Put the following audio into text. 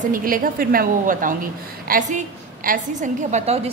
निकलेगा, फिर मैं वो बताऊंगी। ऐसी ऐसी संख्या बताओ।